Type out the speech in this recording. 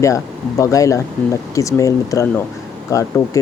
उद्या बघायला नक्कीच मिळेल मित्रांनो. काटो के.